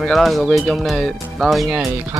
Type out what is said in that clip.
ក៏ដោយក៏វាយំណែដោយថ្ងៃ។